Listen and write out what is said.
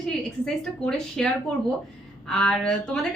সেই এক্সারসাইজটা করে শেয়ার করব। আর তোমাদের।